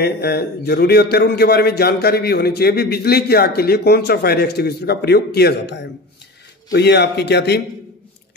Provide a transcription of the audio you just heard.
जरूरी होते हैं और उनके बारे में जानकारी भी होनी चाहिए भी बिजली की आग के लिए कौन सा फायर एक्सटिंग्विशर का प्रयोग किया जाता है। तो ये आपकी क्या थी?